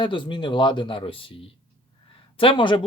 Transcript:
До зміни влади на Росії. Це може бути.